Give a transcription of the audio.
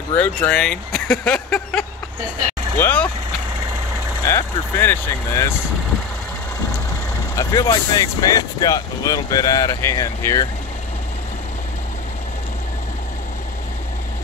Roadtrain. Well, after finishing this, I feel like things may have gotten a little bit out of hand here.